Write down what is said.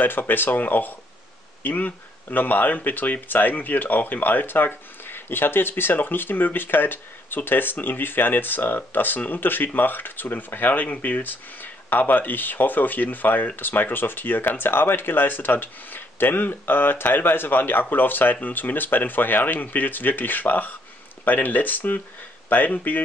Verbesserung auch im normalen Betrieb zeigen wird, auch im Alltag. Ich hatte jetzt bisher noch nicht die Möglichkeit zu testen, inwiefern jetzt das einen Unterschied macht zu den vorherigen Builds, aber ich hoffe auf jeden Fall, dass Microsoft hier ganze Arbeit geleistet hat, denn teilweise waren die Akkulaufzeiten zumindest bei den vorherigen Builds wirklich schwach. Bei den letzten beiden Builds